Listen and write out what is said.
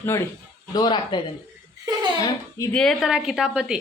ನೋಡಿ, ಡೋರ್ ಹಾಕ್ತಾ ಇದ್ದಾನೆ. ಇದೇ ಥರ ಕಿತಾಪತಿ.